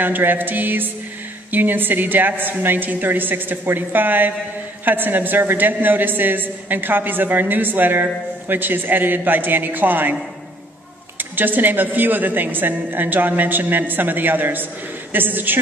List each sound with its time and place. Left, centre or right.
0.0 s a man's voice: right
11.1 s a man's voice: right